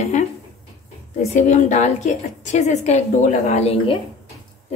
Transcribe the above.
हैं। तो इसे भी हम डाल के अच्छे से इसका एक डो लगा लेंगे। तो